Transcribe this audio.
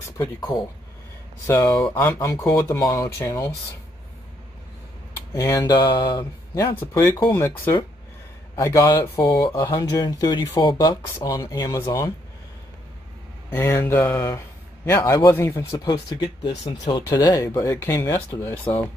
Pretty cool. So I'm cool with the monochannels. And yeah, it's a pretty cool mixer. I got it for 134 bucks on Amazon. And yeah, I wasn't even supposed to get this until today, but it came yesterday, so.